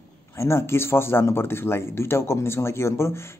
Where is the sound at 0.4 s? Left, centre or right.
Left.